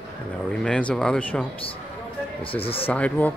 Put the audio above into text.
And there are remains of other shops. This is a sidewalk.